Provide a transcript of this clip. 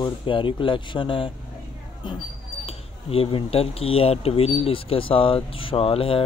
और प्यारी कलेक्शन है। ये विंटर की है, ट्विल इसके साथ शॉल है।